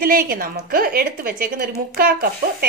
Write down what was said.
ഇതിലേക്ക് നമുക്ക് എടുത്തു വെച്ചേക്കുന്ന ഒരു 3/4 കപ്പ്.